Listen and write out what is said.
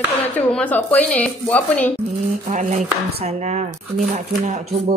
Mak Cu, masak apa ini? Buat apa ni? Ni, waalaikumsalam. Ini Mak Cu nak cuba.